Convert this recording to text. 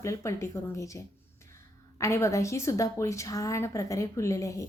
आपल्याला पलटी करून घ्यायची आहे. आणि बघा ही सुद्धा पोळी छान प्रकारे फुललेली आहे.